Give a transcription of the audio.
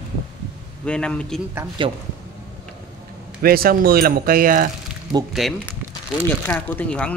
V59 80. V60 là một cây bụt kẽm của Nhật ha, của thương hiệu hãng.